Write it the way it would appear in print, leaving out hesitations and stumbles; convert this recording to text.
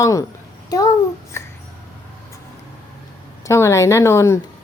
อง ช่องอะไรนะนนท์